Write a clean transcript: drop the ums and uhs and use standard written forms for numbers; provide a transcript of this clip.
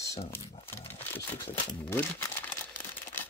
Some, just looks like some wood.